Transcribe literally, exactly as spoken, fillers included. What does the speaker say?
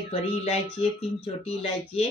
बड़ी इलायची है, तीन छोटी इलायची है।